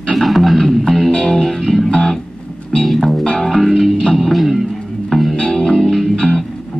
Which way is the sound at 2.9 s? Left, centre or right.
Centre.